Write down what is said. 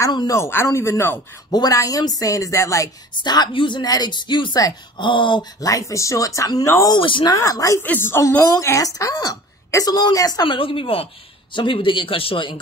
I don't know. I don't even know. But what I am saying is that, like, stop using that excuse like, oh, life is short time. No, it's not. Life is a long ass time. It's a long ass time. Now, don't get me wrong. Some people did get cut short and